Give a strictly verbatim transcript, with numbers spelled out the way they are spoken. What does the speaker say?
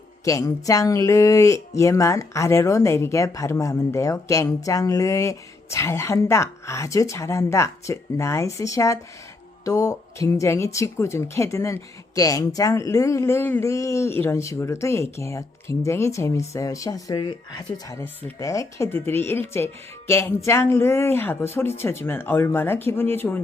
เก่งจังเลย 얘만 아래로 내리게 발음하면 돼요. เก่งจังเลย 잘한다. 아주 잘한다. 즉 nice shot. 또 굉장히 짓궂은 캐디는 เก่งจังเลยเลยเลย 이런 식으로도 얘기해요. 굉장히 재밌어요. 샷을 아주 잘했을 때 캐디들이 일제히 เก่งจังเลย 하고 소리쳐주면 얼마나 기분이 좋은.